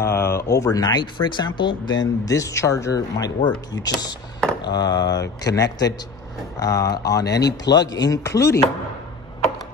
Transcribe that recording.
overnight, for example, then this charger might work. You just connect it on any plug, including